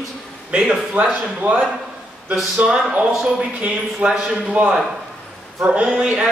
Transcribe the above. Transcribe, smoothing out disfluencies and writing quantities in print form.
Made of flesh and blood, the Son also became flesh and blood. For only as